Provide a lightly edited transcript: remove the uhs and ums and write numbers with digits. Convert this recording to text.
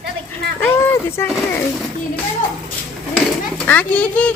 เอ้ย สิสั่งแท้ ขี่ได้ไหมลูก ขี่ได้ไหม ขี่ ขี่